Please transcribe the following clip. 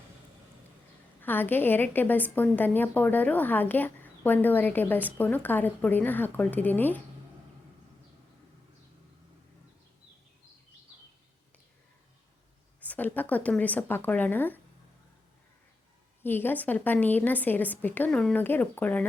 ಹಾಗೆ 2 table spoon ಧನಿಯಾ powder, ಹಾಗೆ 1.5 table spoon ಖಾರದ ಪುಡಿನ ಹಾಕ್ಕೊಳ್ತಿದ್ದೀನಿ. ಸ್ವಲ್ಪ ಕೊತ್ತಂಬರಿ ಸೊಪ್ಪು ಹಾಕ್ಕೊಳ್ಳೋಣ. ಈಗ ಸ್ವಲ್ಪ ನೀರನ್ನ ಸೇರಿಸ್ಬಿಟ್ಟು ನುಣ್ಣಗೆ ರುಬ್ಕೊಳ್ಳೋಣ.